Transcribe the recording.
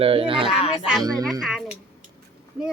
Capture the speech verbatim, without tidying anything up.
เลยนะฮะ นี่นะคะไม่ซ้ำเลยนะคะนี่